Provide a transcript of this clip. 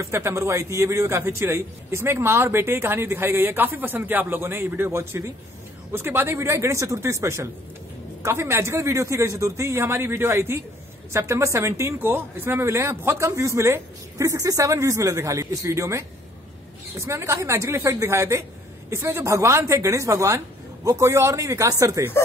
सितंबर को आई थी, ये वीडियो काफी अच्छी रही। इसमें एक माँ और बेटे की कहानी दिखाई गई है, काफी पसंद किया आप लोगों ने, ये वीडियो बहुत अच्छी थी। उसके बाद एक वीडियो आई गणेश चतुर्थी स्पेशल, काफी मैजिकल वीडियो थी गणेश चतुर्थी। ये हमारी वीडियो आई थी सितंबर 17 को। इसमें हमें मिले हैं बहुत कम व्यूज मिले, 367 व्यूज मिले थे खाली इस वीडियो में। इसमें हमने काफी मैजिकल इफेक्ट दिखाए थे। इसमें जो भगवान थे गणेश भगवान, वो कोई और नहीं विकास सर थे।